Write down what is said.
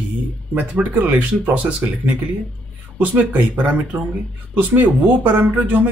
Mathematical relation process के लिखने के लिए उसमें कई पैरामीटर होंगे, तो उसमें वो पैरामीटर जो हमें।